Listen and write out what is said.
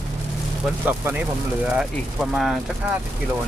ฝนตกตอนนี้ผมเหลืออีกประมาณสัก50 กิโล